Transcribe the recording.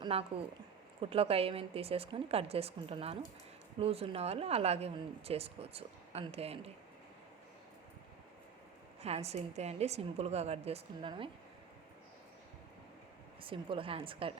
నాకు కుట్లకు ఏమైనా తీసేసుకొని కట్ చేసుకుంటున్నాను. లూజ్ ఉన్న వాళ్ళు అలాగే చేసుకోవచ్చు, అంతే అండి. హ్యాండ్స్ ఇంతే అండి, సింపుల్గా కట్ చేసుకుంటాను. Simple hands cut.